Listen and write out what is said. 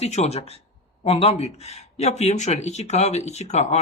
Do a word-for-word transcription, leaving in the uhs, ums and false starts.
iki olacak. Ondan büyük. Yapayım şöyle iki K ve iki K.